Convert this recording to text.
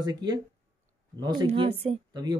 से किए, 9 से किए, तब ये।